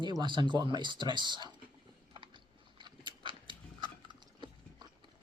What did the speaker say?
Iniiwasan ko ang ma-stress.